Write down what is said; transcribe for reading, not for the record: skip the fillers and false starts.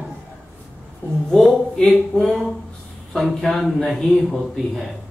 वो एक पूर्ण संख्या नहीं होती है।